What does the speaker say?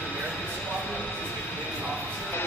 American squadron. He became an officer.